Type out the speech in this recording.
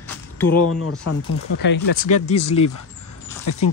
Turon or something. Okay, let's get this leaf. I think.